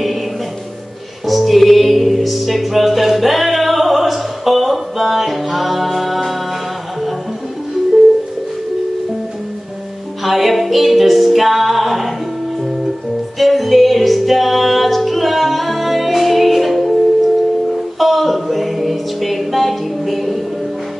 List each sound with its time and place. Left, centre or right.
1.2 s music: centre
10.2 s music: centre
13.4 s music: centre